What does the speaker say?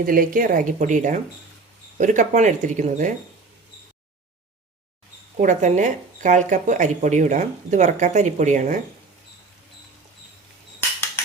ഇതിലേക്ക് റാഗിപ്പൊടി ഇടാം. ഒരു കപ്പാണ് എടുത്തിരിക്കുന്നത്. കൂടെ തന്നെ 1/4 കപ്പ് അരിപ്പൊടി ഇടാം. ഇത് വറുക്കാത്ത അരിപ്പൊടിയാണ്.